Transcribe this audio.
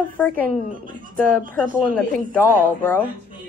Freaking the purple and the pink doll, bro.